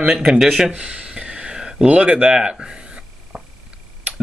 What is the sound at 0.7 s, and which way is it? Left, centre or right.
Speech, right.